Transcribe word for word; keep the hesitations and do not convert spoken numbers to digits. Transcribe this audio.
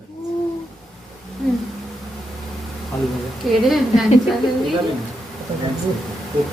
আলু ভাজা। কেড়ে।